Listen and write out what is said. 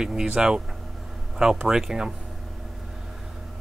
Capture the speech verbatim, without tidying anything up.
These out without breaking them.